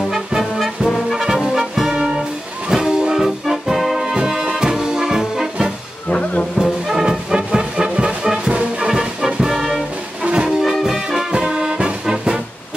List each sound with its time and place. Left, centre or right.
0.4 s brass instrument: centre
1.2 s music: centre
6.0 s music: left
6.6 s music: centre
10.2 s music: centre
10.7 s music: centre